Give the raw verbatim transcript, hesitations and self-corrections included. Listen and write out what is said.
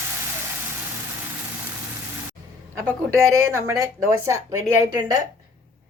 അപ്പോൾ കൂട്ടുകാരെ, നമ്മുടെ ദോശ റെഡി ആയിട്ടുണ്ട്.